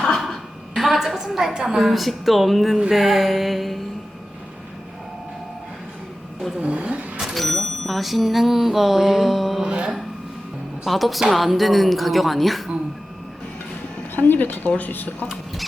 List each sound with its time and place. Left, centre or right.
0.0 s a sound: centre
0.7 s speech: centre
6.6 s speech: right
7.3 s speech: centre
9.6 s music: right
10.8 s speech: centre
14.2 s speech: left